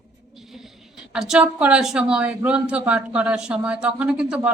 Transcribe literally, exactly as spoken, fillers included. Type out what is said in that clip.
আর জপ করার সময়, গ্রন্থ পাঠ করার সময় তখনও কিন্তু।